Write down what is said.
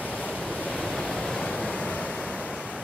(no speech)